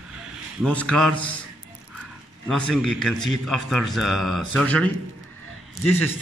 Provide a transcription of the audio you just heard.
No scars, nothing you can see it after the surgery. This is.